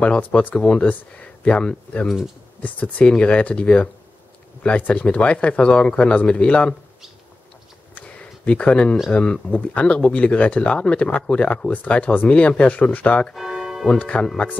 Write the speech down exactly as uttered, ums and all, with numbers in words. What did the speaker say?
Mobile Hotspots gewohnt ist. Wir haben ähm, bis zu zehn Geräte, die wir gleichzeitig mit Wi-Fi versorgen können, also mit W L A N. Wir können ähm, mobi-, andere mobile Geräte laden mit dem Akku. Der Akku ist dreitausend Milliampere-Stunden stark und kann maximal